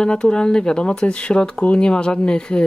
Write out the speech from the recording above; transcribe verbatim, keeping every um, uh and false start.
Naturalny, wiadomo co jest w środku, nie ma żadnych